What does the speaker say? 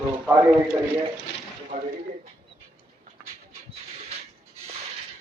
ಕಾರ್ಯವೈಖರಿಗೆ, ನಿಮ್ಮ ಡೆಡಿಕೇಶನ್.